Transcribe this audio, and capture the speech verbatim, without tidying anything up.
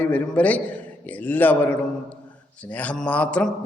വരും വരെ എല്ലാവരോടും സ്നേഹം മാത്രം.